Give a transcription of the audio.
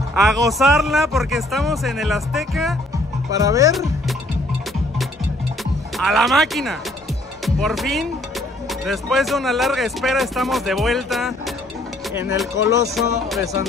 A gozarla porque estamos en el Azteca para ver a la máquina. Por fin, después de una larga espera, estamos de vuelta en el Coloso de San